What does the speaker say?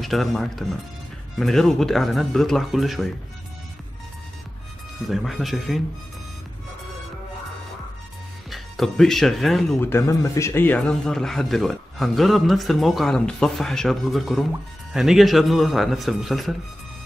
ويشتغل معاك تمام من غير وجود إعلانات بتطلع كل شوية زي ما إحنا شايفين. تطبيق شغال وتمام، مفيش اي إعلان ظهر لحد دلوقتي. هنجرب نفس الموقع على متصفح يا شباب جوجل كروم. هنيجي يا شباب نضغط على نفس المسلسل.